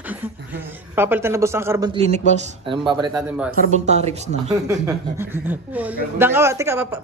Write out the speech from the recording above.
Papalitan na, boss, ang Carbon Clinic, boss. Anong papalit natin, boss? Carbon tariffs na. Dangawa, teka,